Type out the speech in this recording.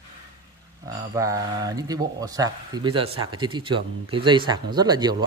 Và những cái bộ sạc thì bây giờ sạc ở trên thị trường cái dây sạc nó rất là nhiều loại.